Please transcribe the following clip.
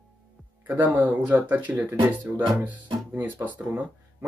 Когда мы уже отточили это действие ударами вниз по струнам, мы